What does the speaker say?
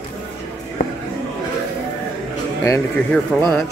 And if you're here for lunch,